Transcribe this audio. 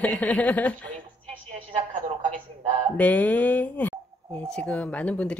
저희 3시에 시작하도록 하겠습니다. 네. 예, 지금 많은 분들이.